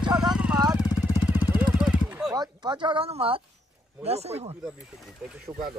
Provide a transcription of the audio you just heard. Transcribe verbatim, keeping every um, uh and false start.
Jogar no mato. Pode, pode jogar no mato. Desce aí, Juan. Tudo a bicho aqui, tem que enxugar agora.